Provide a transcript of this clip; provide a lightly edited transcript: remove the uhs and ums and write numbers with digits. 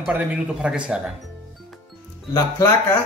Un par de minutos para que se hagan. Las placas.